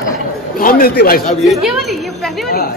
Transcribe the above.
कहाँ मिलती है भाई साहब ये? ये वाली, ये पहली वाली।